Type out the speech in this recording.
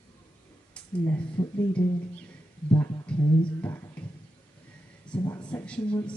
Left foot leading, back, close, back. So that section once.